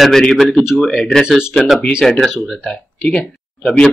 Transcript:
Variable की जो address है उसके अंदर बेस एड्रेस हो रहता है, ठीक है। तो अभी।